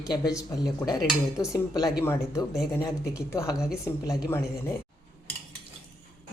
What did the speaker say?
Cabbage ಪಲ್ಯ ಕೂಡ ready ಆಯಿತು. ಸಿಂಪಲಾಗಿ ಮಾಡಿದ್ದು, ಬೇಗನೆ ಆಗಬೇಕಿತ್ತು, ಹಾಗಾಗಿ ಸಿಂಪಲಾಗಿ ಮಾಡಿದ್ದೇನೆ.